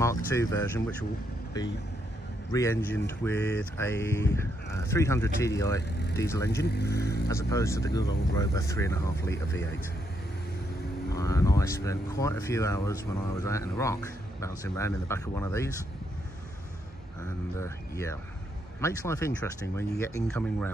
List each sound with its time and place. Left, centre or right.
0.0 s speech: centre
2.5 s speech: centre
6.6 s speech: left
7.2 s speech: centre
11.1 s speech: centre
17.6 s speech: centre